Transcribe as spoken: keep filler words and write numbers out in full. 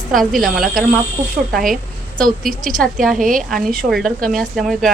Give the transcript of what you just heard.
त्रास दिला मला, कारण माप खूप छोटं आहे. चौतीसची छाती आहे आणि शोल्डर कमी असल्यामुळे गळा.